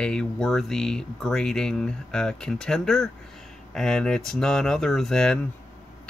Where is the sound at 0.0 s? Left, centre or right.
Centre.